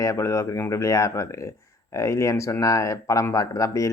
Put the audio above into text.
பொழுதுபோக்கு விளையாடுறது, இல்லைன்னு சொன்னால் படம் பார்க்குறது, அப்படி.